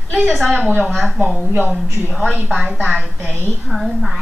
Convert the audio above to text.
呢隻手有冇用啊？冇用住，可以擺大髀。可以擺。